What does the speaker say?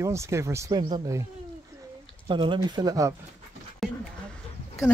He wants to go for a swim, doesn't he? Hold on, let me fill it up. Gonna